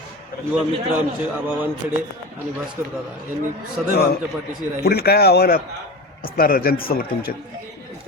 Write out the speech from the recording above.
युवा मित्र आमचे आबा वानखेडे आणि भास्कर दादा यांनी सदैव आमच्या पाठीशी राहिले. पुढील काय आव्हान असणार जनतेसमोर तुमच्या?